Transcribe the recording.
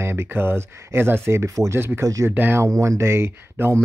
Because as I said before, just because you're down one day don't